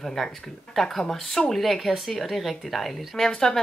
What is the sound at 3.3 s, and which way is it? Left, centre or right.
Speech, centre.